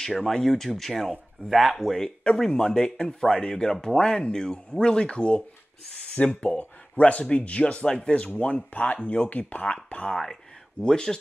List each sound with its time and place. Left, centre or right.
0.2 s speech: centre
2.0 s speech: centre; by 10.1 s left
10.8 s speech: centre